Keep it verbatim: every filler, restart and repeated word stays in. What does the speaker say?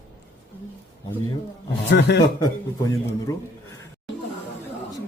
아니에요? 아, 본인 돈으로?